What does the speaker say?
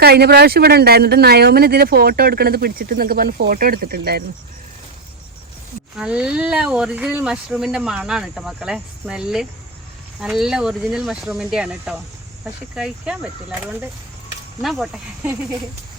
കഴിഞ്ഞ പ്രാവശ്യം ഇവിടെ ഉണ്ടായിരുന്നു. നയോമിന് ഇതിലെ ഫോട്ടോ എടുക്കണത് പിടിച്ചിട്ട് എന്നൊക്കെ പറഞ്ഞ് ഫോട്ടോ എടുത്തിട്ടുണ്ടായിരുന്നു. നല്ല ഒറിജിനൽ മഷ്റൂമിന്റെ മണമാണ് കേട്ടോ മക്കളെ. സ്മെല്ല് നല്ല ഒറിജിനൽ മഷ്റൂമിന്റെ ആണ് കേട്ടോ. പക്ഷെ കഴിക്കാൻ പറ്റില്ല, അതുകൊണ്ട് എന്നാ പോട്ടെ.